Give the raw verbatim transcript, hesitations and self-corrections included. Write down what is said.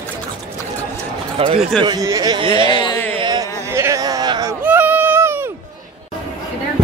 All right, let's do it. Yeah, yeah, yeah. Woo!